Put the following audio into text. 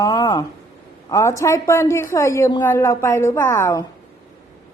อ๋อใช่เปิ้ลที่เคยยืมเงินเราไปหรือเปล่า